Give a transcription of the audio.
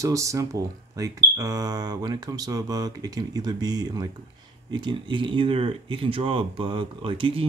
So simple. Like when it comes to a bug, it can either be in like you can draw a bug, like you can.